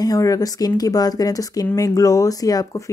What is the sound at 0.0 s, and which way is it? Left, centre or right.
Speech, left.